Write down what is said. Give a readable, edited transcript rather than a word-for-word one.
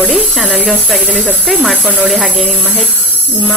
ನೋಡಿ, ಚಾನಲ್ಗೆ ಹೊಸದಾಗಿದ್ದಲ್ಲಿ ಸಬ್ಸ್ಕ್ರೈಬ್ ಮಾಡ್ಕೊಂಡು ನೋಡಿ. ಹಾಗೆ ನಿಮ್ಮ.